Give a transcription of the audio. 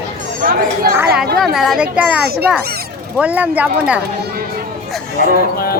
আর আসবা মেলা দেখতে? আর আসবা? বললাম যাবো না।